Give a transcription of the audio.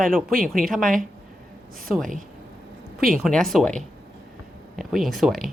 ลูกผู้หญิงคนนี้ทำไม สวย ผู้หญิงคนนี้สวยเนี่ยผู้หญิงสวย